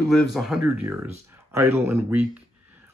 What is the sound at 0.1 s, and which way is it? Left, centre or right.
Speech, centre.